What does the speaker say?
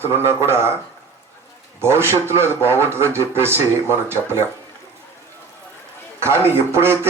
ఉన్నా కూడా భవిష్యత్తులో అది బాగుంటుందని చెప్పేసి మనం చెప్పలేం. కానీ ఎప్పుడైతే